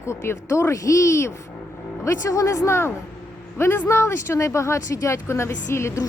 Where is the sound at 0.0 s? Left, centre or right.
Left.